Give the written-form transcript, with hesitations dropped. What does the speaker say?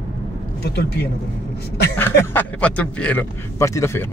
Ho fatto il pieno comunque. Hai fatto il pieno. Parti da fermo.